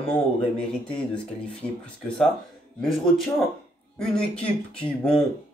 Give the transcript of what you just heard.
Aurait mérité de se qualifier plus que ça. Mais je retiens une équipe qui, bon,